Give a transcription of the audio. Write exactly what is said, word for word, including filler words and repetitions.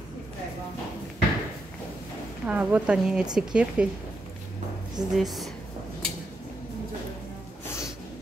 А вот они, эти кепи здесь.